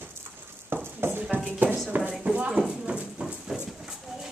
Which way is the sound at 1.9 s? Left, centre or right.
Right.